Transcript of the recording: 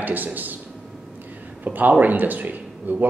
Practices. For power industry, we work.